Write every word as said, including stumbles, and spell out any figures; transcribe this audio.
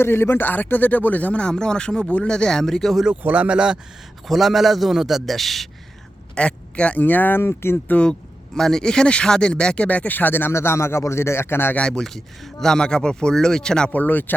Relevant আরেকটা যেটা বলি, যেমন আমরা অনেক সময় বলি না যে আমেরিকা হলো খোলামেলা খোলামেলা যৌনতার দেশ। একটা ইয়ান কিন্তু মানে এখানে স্বাধীন, ব্যাকে ব্যাকে স্বাধীন। আমরা জামা কাপড় যেটা একখানা আগে বলছি, জামা কাপড় পরলেও ইচ্ছা, না পরলেও ইচ্ছা।